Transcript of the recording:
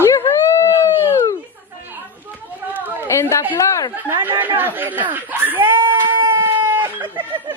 Yoo-hoo! In the floor. No, no, no, no. Yeah!